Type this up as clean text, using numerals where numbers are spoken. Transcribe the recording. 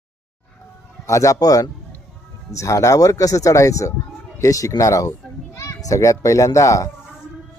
आज आपण झाडावर कसं चढायचं हे शिकणार आहोत. सगळ्यात पहिल्यांदा.